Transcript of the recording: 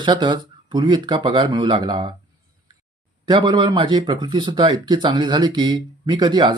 वर्षातच पूर्वी इतका पगार मिळू लागला. त्याबरोबर माझी प्रकृतीसुद्धा इतकी चांगली झाली की मी कधी आजारी.